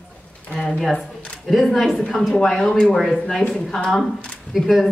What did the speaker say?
And yes, it is nice to come to Wyoming where it's nice and calm, because